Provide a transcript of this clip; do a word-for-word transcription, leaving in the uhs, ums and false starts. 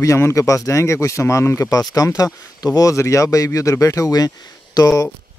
अभी हम उनके पास जाएंगे, कुछ सामान उनके पास कम था तो वो ज़रियाब भाई भी उधर बैठे हुए हैं। तो।